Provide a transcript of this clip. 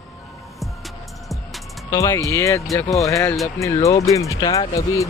तो भाई ये देखो है अपनी low beam start. अभी।